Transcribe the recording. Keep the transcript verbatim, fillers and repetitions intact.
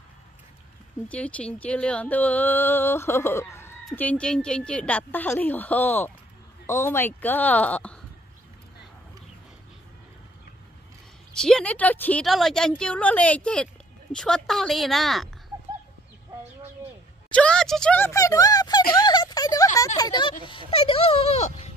Chưa chín chưa liền thôi. Chưa chưa chưa chưa đặt ta liền. Oh my god. Chỉ này cho chỉ đó là chân chưa lo lệ chết chua ta liền nè. Chúa chúa chúa thay đồ thay đồ thay đồ thay đồ thay đồ.